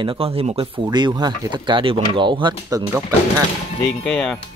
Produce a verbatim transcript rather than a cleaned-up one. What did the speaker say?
Nó có thêm một cái phù điêu ha, thì tất cả đều bằng gỗ hết, từng góc cạnh ha. Riêng cái.